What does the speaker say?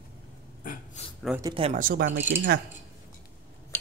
Rồi tiếp theo mã số 39 ha.